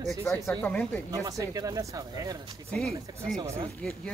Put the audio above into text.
Exactamente. Nomás hay que darle a saber, así como en este caso, ¿verdad? Sí. Y